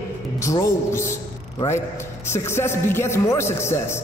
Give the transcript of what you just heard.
Droves, right? Success begets more success.